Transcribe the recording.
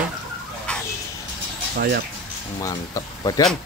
Sayap. Mantap badan.